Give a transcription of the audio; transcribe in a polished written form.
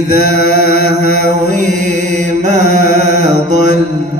إذا هوي ما ضل.